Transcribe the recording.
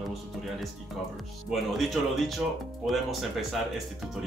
Nuevos tutoriales y covers. Bueno, dicho lo dicho, podemos empezar este tutorial.